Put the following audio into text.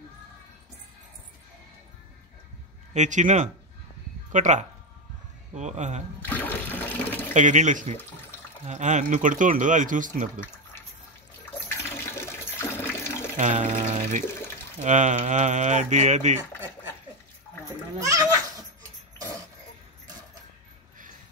ఏ చిన్ను కొట్రా, అయ్యో నీళ్ళు వచ్చినాయి. నువ్వు కొడుతూ ఉండు, అది చూస్తుంది అప్పుడు. అది అది అది.